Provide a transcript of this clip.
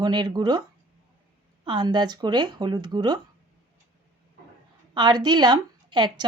ধনের গুঁড়ো, আন্দাজ করে হলুদ গুঁড়ো, আর দিলাম 1।